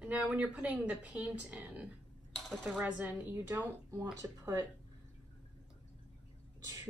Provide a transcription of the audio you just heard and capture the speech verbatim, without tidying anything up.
Now when you're putting the paint in with the resin, you don't want to put too